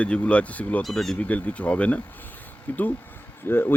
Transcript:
যেগুলো আছে সেগুলো অতটা ডিফিকাল্ট কিছু হবে না, কিন্তু ওই।